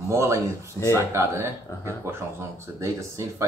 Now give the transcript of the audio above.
Mola ensacada, né? Aquele colchãozão que você deita assim, ele faz.